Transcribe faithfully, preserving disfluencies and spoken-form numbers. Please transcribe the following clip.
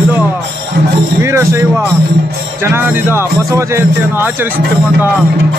ಇದು ವೀರಶೈವ ಜನಾಂಗದ ಬಸವ ಜಯಂತಿಯನ್ನು ಆಚರಿಸುತ್ತಿರುವಂತಹ.